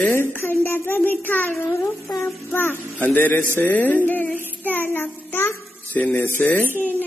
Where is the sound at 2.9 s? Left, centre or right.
Left.